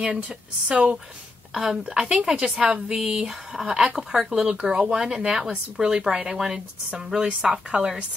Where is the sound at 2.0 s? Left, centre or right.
Right.